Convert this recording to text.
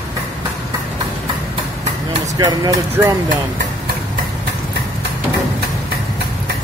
We almost got another drum done.